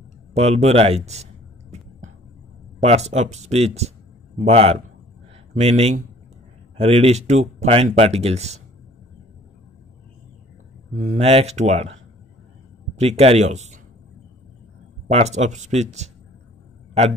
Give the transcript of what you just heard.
Pulverize. Parts of speech, verb. Meaning, reduced to fine particles. Next word, precarious. Parts of speech,